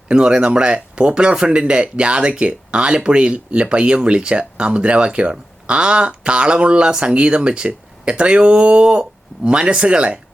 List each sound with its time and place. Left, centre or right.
0.1 s speech: right